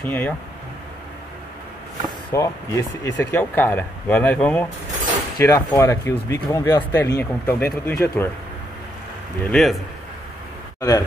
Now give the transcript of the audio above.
Aí, ó. Só. E esse aqui é o cara. Agora nós vamos tirar fora aqui os bicos e vamos ver as telinhas como estão dentro do injetor. Beleza? Galera,